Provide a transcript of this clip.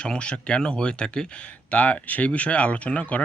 সমস্যা কেন হয়ে থাকে তা সেই বিষয়ে আলোচনা করার।